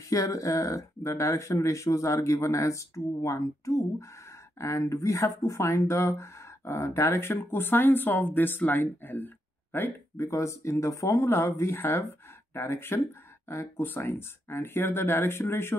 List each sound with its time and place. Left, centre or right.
0.1 s speech: left